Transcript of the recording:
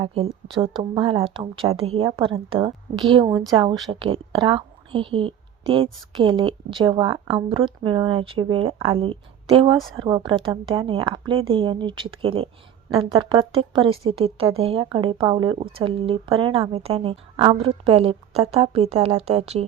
लागेल जो तुम्हाला तुमच्या ध्येयापर्यंत घेऊन जाऊ शकेल. राहूनेही तेच केले. जेव्हा अमृत मिळवण्याची वेळ आली तेव्हा सर्वप्रथम त्याने आपले ध्येय निश्चित केले. नंतर प्रत्येक परिस्थितीत त्या ध्येयाकडे पावले उचलली. परिणामी त्याने अमृत प्यायले. तथापि त्याला त्याची.